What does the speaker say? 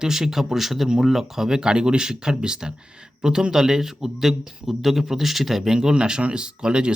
শিক্ষা পরিষদের মূল লক্ষ্য হবে কারিগরি শিক্ষার বিস্তার। প্রথম দলের উদ্যোগে প্রতিষ্ঠিত হয় বেঙ্গল ন্যাশনাল কলেজ।